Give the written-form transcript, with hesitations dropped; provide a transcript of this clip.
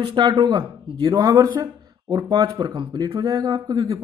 Start होगा 0 our से और 5 पर कंप्लीट हो जाएगा आपका, क्योंकि।